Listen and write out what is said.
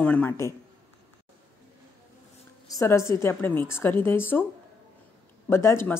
માટે. સરસ રીતે આપણે મિક્સ કરી દઈશું. બધા જ.